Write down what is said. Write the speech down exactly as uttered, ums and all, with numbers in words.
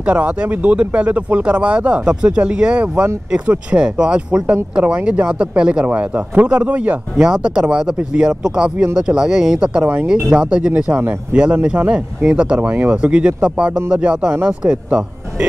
करवाते हैं। अभी दो दिन पहले तो फुल करवाया था, तब से चली है वन एक सौ छः, तो आज फुल टंक करवाएंगे जहाँ तक पहले करवाया था। फुल कर दो भैया, यहाँ तक करवाया था पिछली बार, अब तो काफी अंदर चला गया, यहीं तक करवाएंगे जहाँ तक ये निशान है, ये वाला निशान है, यहीं तक करवाएंगे बस, क्योंकि जितना पार्ट अंदर जाता है ना इसका इतना।